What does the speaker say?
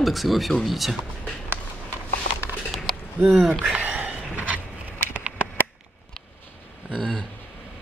Яндекс, и вы все увидите. Так.